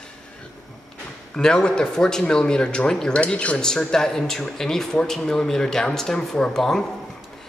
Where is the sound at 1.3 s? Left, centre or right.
Centre.